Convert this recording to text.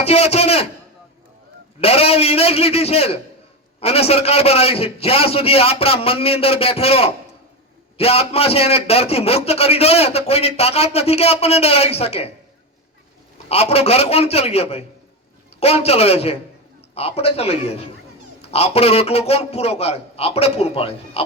સાચી વાત છે ને? ડરાવીને જ લીધી છે અને સરકાર બનાવી છે. જ્યાં સુધી આપણા મનની અંદર બેઠેલો જે આત્મા છે એને ડરથી મુક્ત કરી દો ને, તો કોઈની તાકાત નથી કે આપણને ડરાવી શકે. આપણું ઘર કોણ ચલાવીએ ભાઈ? કોણ ચલાવે છે? આપણે ચલાવીએ છીએ. આપણો રોટલો કોણ પૂરો કરે? આપણે પૂરું પાડે છે.